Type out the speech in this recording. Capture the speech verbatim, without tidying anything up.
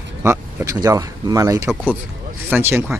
好，要成交了，卖了一条裤子，三千块。